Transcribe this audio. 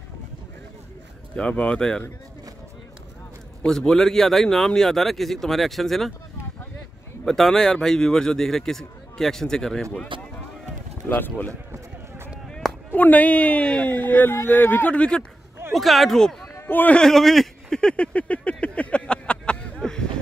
क्या बात है यार। उस बॉलर की याद आई, नाम नहीं याद आ रहा किसी तुम्हारे एक्शन से ना। बताना यार भाई, व्यूअर जो देख रहे हैं किस के एक्शन से कर रहे हैं ball. Last ball है। ओ नहीं, ये ले विकेट विकेट, ओ क्या ड्रॉप, ओए रवि।